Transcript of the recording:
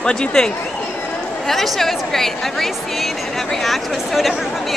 What do you think? The other show is great. Every scene and every act was so different from the